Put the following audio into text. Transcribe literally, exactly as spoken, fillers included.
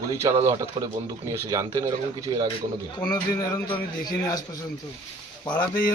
গুলি চালালো হঠাৎ করে বন্দুক নিয়ে এসে, জানতেন এরকম কিছু এর আগে কোনোদিন? কোনো দিন এরকম তো আমি দেখিনি আজ পর্যন্ত পাড়াতেই।